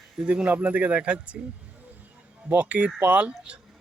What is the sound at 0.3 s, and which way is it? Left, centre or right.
Speech, right.